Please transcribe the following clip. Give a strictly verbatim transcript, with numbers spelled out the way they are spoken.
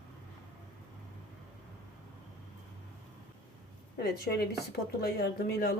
Evet, şöyle bir spatula yardımıyla alıp.